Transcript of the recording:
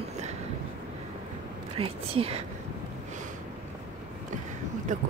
Пройти. Вот такой.